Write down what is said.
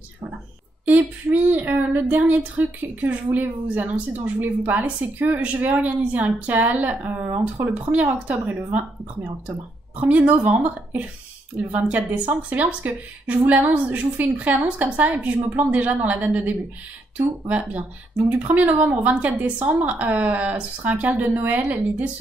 Voilà. Et puis, le dernier truc que je voulais vous annoncer, dont je voulais vous parler, c'est que je vais organiser un cal entre le 1er octobre et le 1er octobre, 1er novembre et le 24 décembre. C'est bien parce que je vous l'annonce, je vous fais une pré-annonce comme ça et puis je me plante déjà dans la date de début. Tout va bien. Donc du 1er novembre au 24 décembre, ce sera un cal de Noël. L'idée, ce